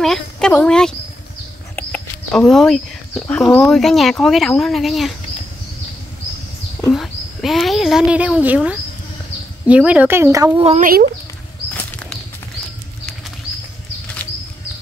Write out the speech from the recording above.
Mẹ, cái bự mẹ ơi. Ôi ôi, ôi cả nhà coi cái đầu nó nè cả nhà. Ôi, mẹ ấy lên đi để con dịu nó. Dịu mới được cái cần câu của con nó yếu.